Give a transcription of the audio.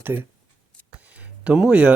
Тому я